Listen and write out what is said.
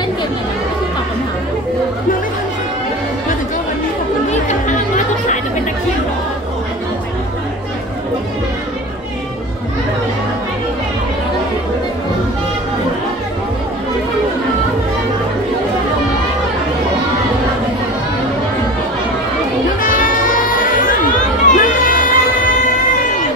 เล่นเกมไหนนะก็คือตอบคำถาม มาไม่ทันค่ะมาถึงก็วันนี้ขอบคุณ นี่จะพลังว่าจะขายจะเป็นตะคริว